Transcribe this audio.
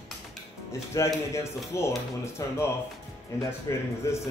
It's dragging against the floor when it's turned off, and that's creating resistance.